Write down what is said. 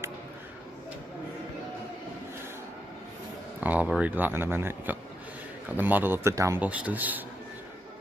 I'll have a read of that in a minute. You've got the model of the Dambusters.